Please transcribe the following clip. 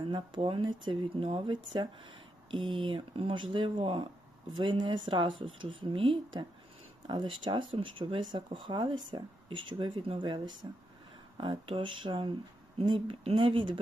Наповниться, відновиться, і, можливо, ви не зразу зрозумієте, але з часом, що ви закохалися і що ви відновилися. Тож не.